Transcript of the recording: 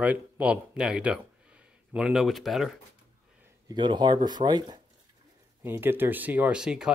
Right? Well, now you do. You want to know what's better? You go to Harbor Freight and you get their CRC.